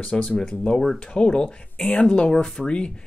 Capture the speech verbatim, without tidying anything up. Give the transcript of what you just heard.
Associated with lower total and lower free.